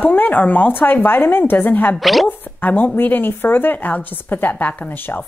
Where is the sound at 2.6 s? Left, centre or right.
Left.